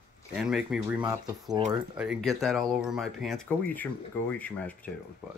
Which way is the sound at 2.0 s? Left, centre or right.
Centre.